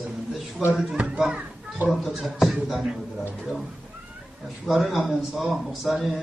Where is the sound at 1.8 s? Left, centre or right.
Right.